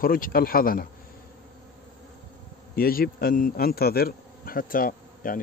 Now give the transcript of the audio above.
الحضنة. يجب أن أنتظر حتى يعني.